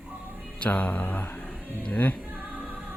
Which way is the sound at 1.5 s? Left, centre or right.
Left.